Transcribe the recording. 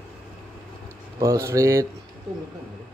Pulse rate.